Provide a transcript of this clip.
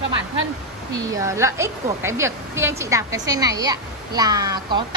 Cho bản thân thì lợi ích của cái việc khi anh chị đạp cái xe này ấy, là có.